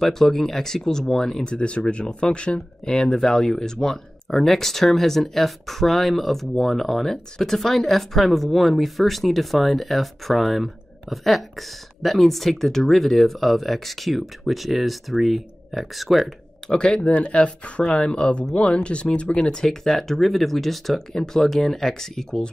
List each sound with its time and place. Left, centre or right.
0.0 s speech: centre
1.4 s speech: left; by 16.3 s centre
16.7 s speech: left
17.0 s speech: left
19.6 s speech: centre